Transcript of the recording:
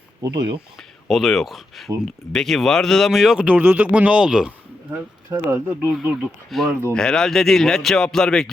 O da yok. O da yok. Peki vardı da mı yok, durdurduk mu, ne oldu? Herhalde durdurduk. Vardı onun. Herhalde değil, net cevaplar bekliyorum.